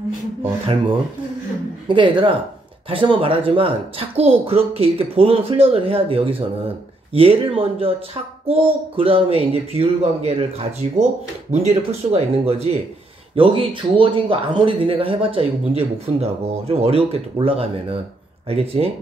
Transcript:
닮음. 그러니까 얘들아, 다시 한번 말하지만 자꾸 그렇게 이렇게 보는 훈련을 해야 돼. 여기서는 얘를 먼저 찾고 그 다음에 이제 비율관계를 가지고 문제를 풀 수가 있는 거지. 여기 주어진 거 아무리 니네가 해봤자 이거 문제 못 푼다고. 좀 어렵게 또 올라가면은. 알겠지?